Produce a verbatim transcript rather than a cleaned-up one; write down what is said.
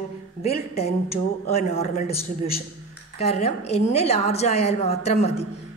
Will tend to a normal distribution. കാരണം N large ആയാൽ മാത്രം മതി.